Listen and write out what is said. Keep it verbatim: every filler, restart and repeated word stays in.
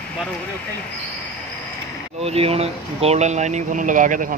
باہر روک دے، اوکے جی۔ لو جی، ہن گولڈن لائننگ تہانوں لگا کے دکھاؤندے۔